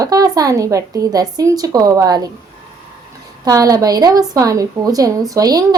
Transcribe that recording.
అవకాశాన్ని బట్టి దర్శించుకోవాలి. కాలభైరవ స్వామి పూజను స్వయంగా.